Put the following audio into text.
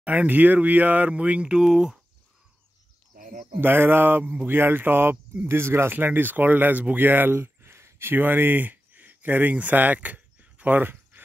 And here we are moving to Daira Bugyal top. This grassland is called as Bugyal. Shivani carrying sack for.